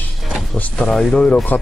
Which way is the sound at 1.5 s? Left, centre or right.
Left.